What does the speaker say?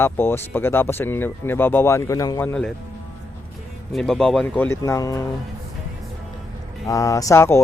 Tapos pagkatapos inibabawan ko ng ano ulit. Inibabawan ko ulit ng sako.